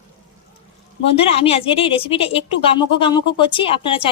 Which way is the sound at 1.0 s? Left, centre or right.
Centre.